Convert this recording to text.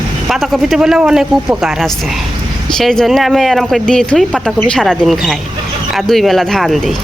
পাতাকপিতে বলে অনেক উপকার আছে, সেই জন্য আমি এরম করে দিয়ে থুই, পাতাকপি সারাদিন খাই আর দুই বেলা ধান দিই।